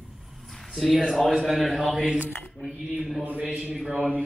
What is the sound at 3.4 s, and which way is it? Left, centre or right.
Speech, right.